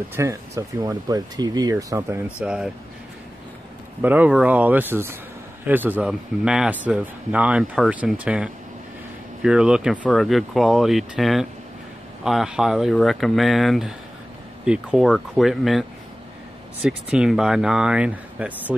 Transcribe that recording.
The tent, so if you wanted to play the TV or something inside. But overall, this is a massive 9-person tent. If you're looking for a good quality tent, I highly recommend the Core Equipment 16x9 that sleeps.